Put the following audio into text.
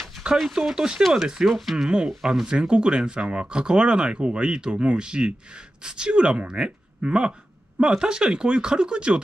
回答としてはですよ、もう全国連さんは関わらない方がいいと思うし、土浦もね、まあ確かにこういう軽口を